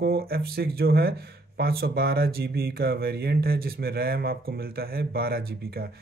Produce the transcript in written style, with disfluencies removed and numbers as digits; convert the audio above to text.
F6 जो है 512 GB का वेरिएंट है, जिसमें रैम आपको मिलता है 12 GB का।